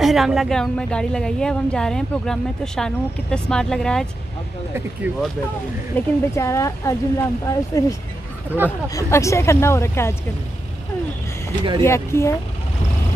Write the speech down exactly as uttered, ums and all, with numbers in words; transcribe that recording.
रामला ग्राउंड में गाड़ी लगाई है, अब हम जा रहे हैं प्रोग्राम में। तो शानू कितना स्मार्ट लग रहा है आज, बहुत बेहतरीन। लेकिन बेचारा अर्जुन रामपाल से अक्षय खन्ना हो रखा है आजकल। ये अक्की है।